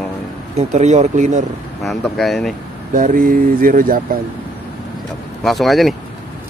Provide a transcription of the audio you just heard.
Interior cleaner. Mantap kayak ini. Dari Zero Japan. Siap. Langsung aja nih.